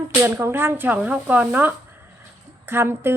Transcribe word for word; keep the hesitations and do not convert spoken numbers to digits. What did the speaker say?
เตือนของทางช่องเฮาก่อนเนาะ คำเตือน